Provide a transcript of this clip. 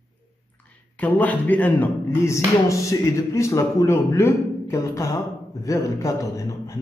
كنلاحظ بان les ions Cu2+, la couleur bleue كنلقاها vers ال cathode هنا.